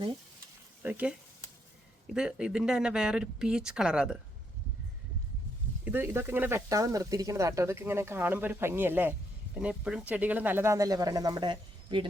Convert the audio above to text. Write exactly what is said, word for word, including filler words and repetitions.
Okay, ഇത് ഇതിന്റെ തന്നെ വേറൊരു പീച്ച് കളറാണ് അത്. ഇത് ഇതൊക്കെ ഇങ്ങനെ വെട്ടാതെ നിർത്തിയിരിക്കുന്നതാട്ടോ. ഇതൊക്കെ ഇങ്ങനെ കാണുമ്പോൾ ഒരു ഭംഗിയല്ലേ. പിന്നെ എപ്പോഴും ചെടികൾ നല്ലതാന്നല്ലേ പറയണേ നമ്മുടെ വീടിന്.